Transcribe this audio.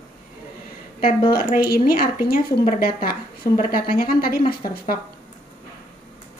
Table array ini artinya sumber data. Sumber datanya kan tadi master stock.